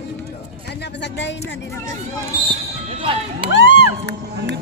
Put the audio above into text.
Kana pasagdahin na di na kasi.